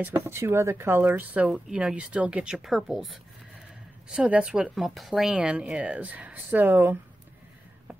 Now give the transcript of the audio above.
With two other colors, so you know you still get your purples. So that's what my plan is. So I